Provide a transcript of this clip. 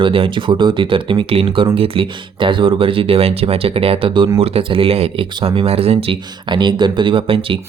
देवांची फोटो होती तर ती मी क्लीन करून घेतली. त्याचबरोबर जी देवांची माझ्याकडे आता दोन मूर्त्या झालेल्या आहेत, एक स्वामी महाराजांची आणि एक गणपती बाप्पांची.